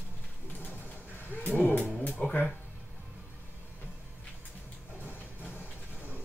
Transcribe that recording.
Ooh, okay.